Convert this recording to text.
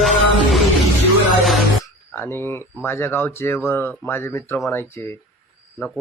आणि माझ्या गावचे व माझे मित्र म्हणायचे, नको.